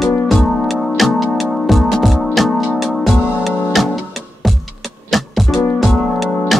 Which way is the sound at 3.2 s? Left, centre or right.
Right.